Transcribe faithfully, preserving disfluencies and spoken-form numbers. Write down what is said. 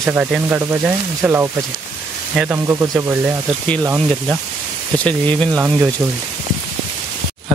अशें काटयेन काडपाचें, अशें लावपाचें. हें आमकां करचें पडलें. आतां ती लावन घेतल्या, तशेंच ही बीन लावन घेवची पडली.